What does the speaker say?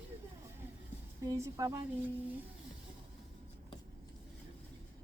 베이직 바바리.